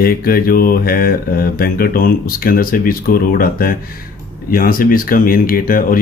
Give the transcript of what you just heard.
एक जो है बैंकर टाउन, उसके अंदर से भी इसको रोड आता है, यहाँ से भी इसका मेन गेट है। और।